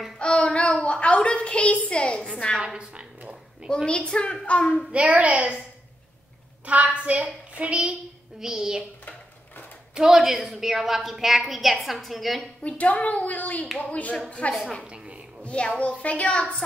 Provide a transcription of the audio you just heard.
Oh no, we're out of cases now. It's fine, it's fine. We'll need some, There it is. Toxtricity V. Told you this would be our lucky pack. We get something good. We don't know really what we should put in. Something. Yeah, we'll figure out